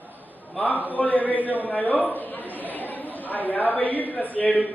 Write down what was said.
Mock poll ఏవైతే ఉన్నాయో ఆ 50 + 7.